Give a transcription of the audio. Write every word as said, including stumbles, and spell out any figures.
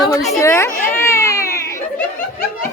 হয়েছে।